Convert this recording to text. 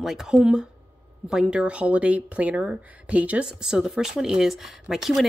Like home binder holiday planner pages. So the first one is my Q&A.